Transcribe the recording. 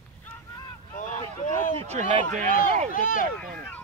Put your head down. Get that corner.